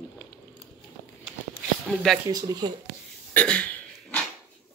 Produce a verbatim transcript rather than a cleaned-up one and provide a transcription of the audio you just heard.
Let me back here so they can't.